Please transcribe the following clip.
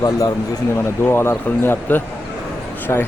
Rahbarlarimizga shunday mana duolar qilinyapti. Shayx.